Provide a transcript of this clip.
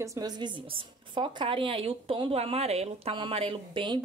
Os meus vizinhos focarem aí o tom do amarelo, tá um amarelo bem